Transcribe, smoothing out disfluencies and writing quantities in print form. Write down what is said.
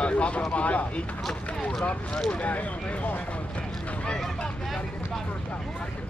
Top of 5, 8-4. Top of 4, guys.